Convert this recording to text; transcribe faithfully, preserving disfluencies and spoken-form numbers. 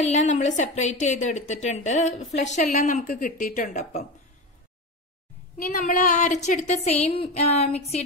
എല്ലാം നമ്മൾ സെപ്പറേറ്റ് ചെയ്തെടുത്തിട്ടുണ്ട്. ഫ്ലഷ് എല്ലാം നമുക്ക് കിട്ടിയിട്ടുണ്ട്. അപ്പം ഇനി നമ്മൾ അരച്ചെടുത്ത സെയിം മിക്സി.